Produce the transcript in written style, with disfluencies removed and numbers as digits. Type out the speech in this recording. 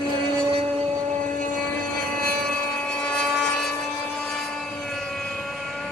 (no speech)